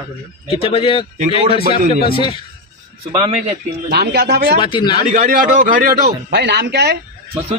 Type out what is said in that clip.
कितने बजे गए घर से आपके पास से? सुबह में गए 3 बजे। नाम क्या था भैया? सुबह 3। गाड़ी गाड़ी हटाओ, गाड़ी हटाओ। भाई नाम क्या है? मसूद।